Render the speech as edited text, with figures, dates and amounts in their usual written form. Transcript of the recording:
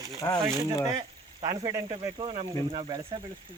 ಜೊತೆ ಕಾನ್ಫಿಡೆಂಟ್ ಬೇಕು ನಮ್ಗೆ, ನಾವು ಬೆಳೆಸೇ ಬೆಳೆಸ್ತೀವಿ.